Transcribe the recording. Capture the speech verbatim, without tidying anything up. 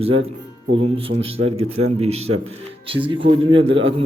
Güzel, olumlu sonuçlar getiren bir işlem. Çizgi koyduğum yerlere adını